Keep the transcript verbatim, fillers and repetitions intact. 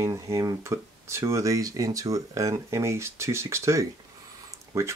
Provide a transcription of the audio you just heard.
Him put two of these into an M E two six two, which